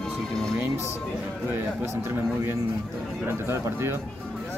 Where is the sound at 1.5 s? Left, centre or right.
Right.